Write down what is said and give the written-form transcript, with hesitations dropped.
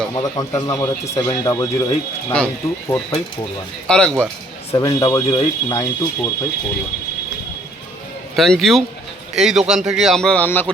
আমাদের contact number হচ্ছে 7008924541। আর একবার। 7008924541। Thank you. এই দোকান থেকে আমরা রান্না করি।